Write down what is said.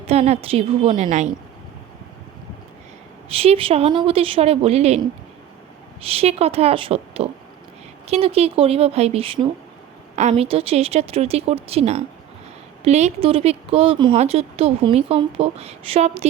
আর ত্রিভুবনে নাই। শিব সহানুভূতির স্বরে বলিলেন, সে কথা সত্য, কিন্তু কি করিব ভাই বিষ্ণু? আমি তো চেষ্টা ত্রুটি করছি না। প্লেগ, দুর্ভিক্ষ, মহাযুদ্ধ, ভূমিকম্প সব।